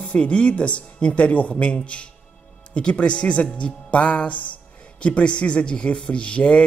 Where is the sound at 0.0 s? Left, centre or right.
Left.